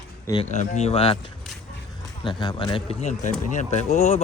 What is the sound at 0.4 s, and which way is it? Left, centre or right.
Speech, left.